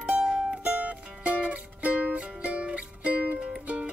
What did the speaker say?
(no speech)